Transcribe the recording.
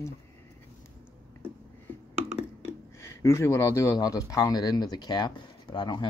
Usually what I'll do is I'll just pound it into the cap, but I don't have